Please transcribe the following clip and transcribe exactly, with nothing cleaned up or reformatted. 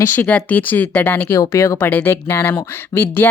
మనిషిగా తీర్చిదిద్దడానికి ఉపయోగపడేదే జ్ఞానము. విద్య.